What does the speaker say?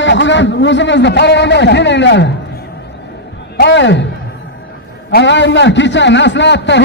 O'qigan o'zimizni polvonlar kelinglar. Ay, ag'ayinlar, kecha nasihatda.